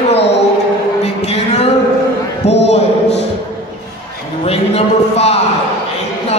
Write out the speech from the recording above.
Beginner boys. In ring number 5, 8, 9.